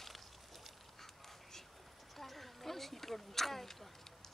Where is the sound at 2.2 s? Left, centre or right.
Centre.